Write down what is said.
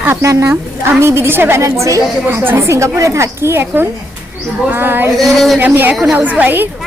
আপনার নাম? আমি বিদিশা ব্যানার্জি, আমি সিঙ্গাপুরে থাকি এখন, আর আমি এখন হাউস ওয়াইফ।